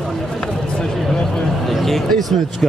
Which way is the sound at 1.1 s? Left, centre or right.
Centre.